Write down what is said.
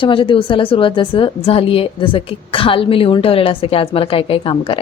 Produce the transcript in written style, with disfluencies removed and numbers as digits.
माझ्या दिवसाला सुरुवात जसं झाली आहे, जसं की काल मी लिहून ठेवलेलं असतं की आज मला काय काय काम करायचं.